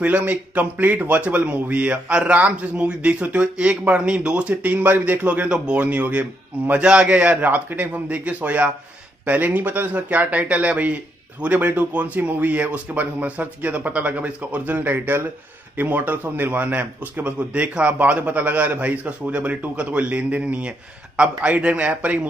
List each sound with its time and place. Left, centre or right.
0.0 s a man's voice: right